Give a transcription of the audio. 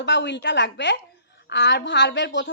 বা উইলটা লাগবে। আর ভার্বের প্রথম।